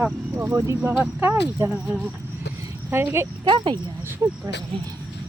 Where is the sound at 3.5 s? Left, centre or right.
Right.